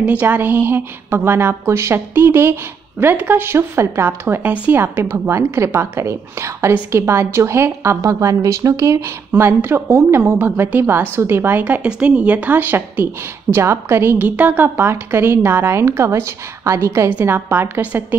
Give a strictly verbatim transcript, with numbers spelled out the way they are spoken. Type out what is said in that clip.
करने जा रहे हैं। भगवान आपको शक्ति दे, व्रत का शुभ फल प्राप्त हो, ऐसी आप पे भगवान कृपा करे। और इसके बाद जो है आप भगवान विष्णु के मंत्र ओम नमो भगवते वासुदेवाय का इस दिन यथाशक्ति जाप करें, गीता का पाठ करें, नारायण कवच आदि का इस दिन आप पाठ कर सकते हैं।